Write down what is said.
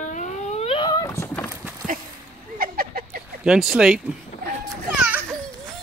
Going to sleep?